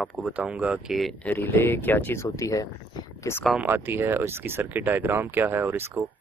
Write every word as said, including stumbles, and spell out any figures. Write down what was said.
आपको बताऊंगा कि रिले क्या चीज़ होती है, किस काम आती है और इसकी सर्किट डायग्राम क्या है और इसको।